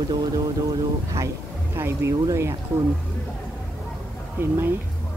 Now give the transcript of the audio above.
ดูดูดูดูไข่วิวเลยอ่ะคุณ เห็นไหม